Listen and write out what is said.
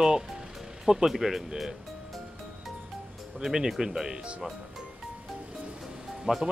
取っといてくれるんで、これでメニュー組んだりしますかね。まとも。